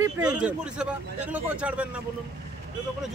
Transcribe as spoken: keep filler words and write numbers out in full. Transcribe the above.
জরুরি পরিষেবা এগুলোকেও ছাড়বেন না বলুন, এগুলো কোনো।